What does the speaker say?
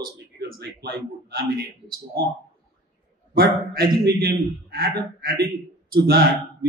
Materials like plywood, laminate, and so on. But I think we can adding to that, we